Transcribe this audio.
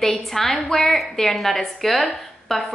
Daytime wear, they are not as good, but for